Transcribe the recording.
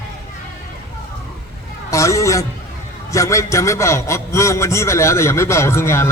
อ๋อยังไม่บอกอ๋อลงวันที่ไปแล้วแต่ยังไม่บอกว่าคืองานอะไร